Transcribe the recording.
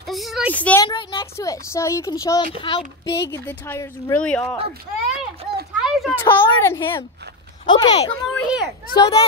This is like stand right next to it so you can show them how big the tires really are. The tires are taller than him. Okay, come over here. So then.